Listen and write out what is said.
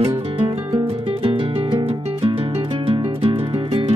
(no speech)